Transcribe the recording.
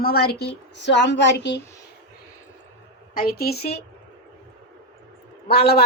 అమ్మవారికి స్వామివారికి అవి తీసి వాళ్ళ.